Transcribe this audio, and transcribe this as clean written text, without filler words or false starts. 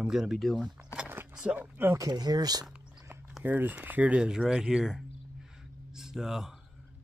I'm going to be doing. So, okay, here it is right here. So.